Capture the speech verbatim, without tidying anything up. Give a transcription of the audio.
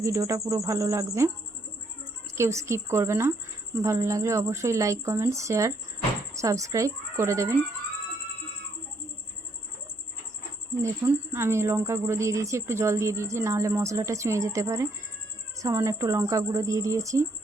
ভিডিওটা পুরো ভালো লাগবে, কেউ স্কিপ করবে না। ভালো লাগলে অবশ্যই like, comment, share, subscribe করে দেবেন। দেখুন, আমি লঙ্কা গুঁড়ো দিয়ে দিয়েছি, একটু জল দিয়ে দিয়েছি, নাহলে মশলাটা চুঁয়ে যেতে পারে। সামান্য একটু লঙ্কা গুঁড়ো দিয়ে দিয়েছি।